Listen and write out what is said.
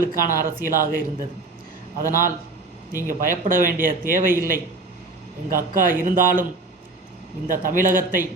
அரசியலாக இருந்தது. அதனால் நீங்கள் பயப்பட வேண்டிய தேவையில்லை. எங்கள் அக்கா இருந்தாலும் இந்த தமிழகத்தை.